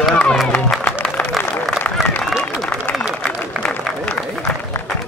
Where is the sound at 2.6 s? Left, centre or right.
Centre.